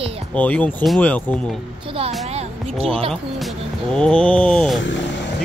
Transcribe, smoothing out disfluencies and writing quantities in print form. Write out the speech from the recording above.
어, 이건 고무야, 고무. 저도 알아요. 느낌이 알아? 딱 고무거든요. 오.